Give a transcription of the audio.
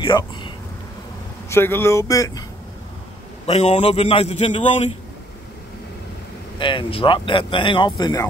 Yep. Shake a little bit. Bring on up here nice and tenderoni. And drop that thing off in there.